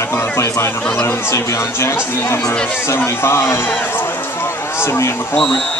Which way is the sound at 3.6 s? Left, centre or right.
Left.